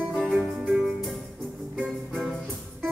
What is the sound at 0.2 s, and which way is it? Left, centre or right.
Music, centre.